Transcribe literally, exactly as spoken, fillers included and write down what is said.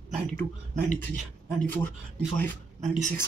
Ninety two, ninety three, ninety four, ninety five, ninety six.